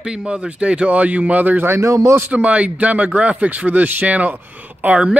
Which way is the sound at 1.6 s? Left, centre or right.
Right.